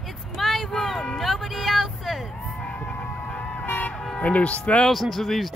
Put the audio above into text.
It's my womb, nobody else's. And there's thousands of these.